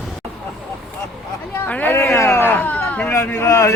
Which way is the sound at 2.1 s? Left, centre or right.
Left.